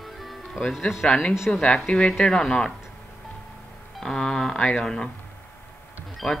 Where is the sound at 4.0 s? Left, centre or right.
Centre.